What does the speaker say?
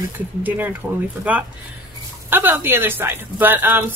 Cooking dinner and totally forgot about the other side. But